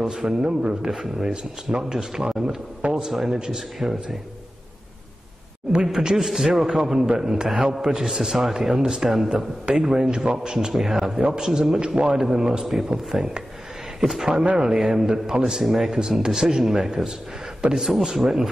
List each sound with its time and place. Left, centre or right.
0.0 s a man's voice: centre
3.1 s a man's voice: centre
5.7 s a man's voice: centre
11.1 s a man's voice: centre
15.6 s a man's voice: centre